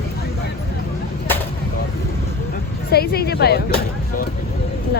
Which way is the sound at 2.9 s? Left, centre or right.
Left.